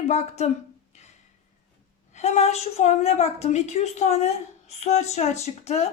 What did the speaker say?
Baktım. Hemen şu formüle baktım. 200 tane su açığa çıktı.